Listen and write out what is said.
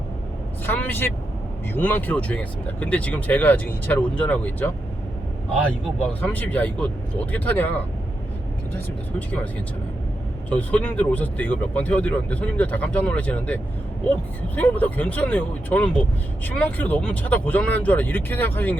36만 킬로 주행했습니다. 근데 지금 제가 지금 이 차를 운전하고 있죠. 아, 이거 막 30, 야, 이거 어떻게 타냐. 괜찮습니다. 솔직히 말해서 괜찮아요. 저 손님들 오셨을 때 이거 몇 번 태워드렸는데 손님들 다 깜짝 놀라시는데, 생각보다 괜찮네요. 저는 뭐 10만 킬로 넘으면 차 다 고장나는 줄 알아 이렇게 생각하시는.